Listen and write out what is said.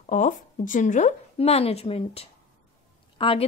of general management. आगे।